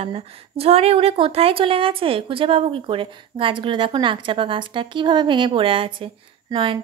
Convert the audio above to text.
না, ঝড়ে উড়ে কোথায় চলে গেছে খুঁজে পাবো কী করে? গাছগুলো দেখো, নাকচাপা গাছটা কীভাবে ভেঙে পড়ে আছে। নয়ন।